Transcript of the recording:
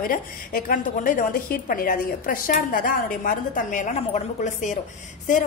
தவிர எக்காரணத்தை கொண்டு இதை வந்து ஹீட் பண்ணிடாதீங்க. ஃப்ரெஷ்ஷாக இருந்தால் தான் அதனுடைய மருந்து தன்மையெல்லாம் நம்ம உடம்புக்குள்ளே சேரும். சேர.